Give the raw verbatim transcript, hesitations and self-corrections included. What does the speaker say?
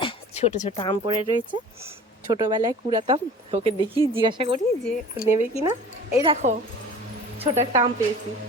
ছোট ছোট আম পড়ে রয়েছে, ছোটোবেলায় কুড়াতাম। ওকে দেখি জিজ্ঞাসা করি যে নেবে কি না। এই দেখো, ছোট একটা আম পেয়েছি।